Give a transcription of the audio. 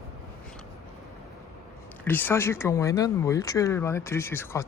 리스하실 경우에는 뭐 일주일 만에 드릴 수 있을 것 같아요.